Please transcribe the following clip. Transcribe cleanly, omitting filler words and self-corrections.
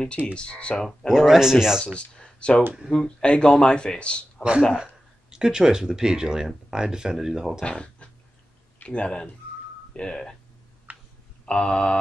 T's, so and Or there aren't any S's. S's. So who egg on my face? How about that? Good choice with the P, Jillian. I defended you the whole time. Give me that N. Yeah.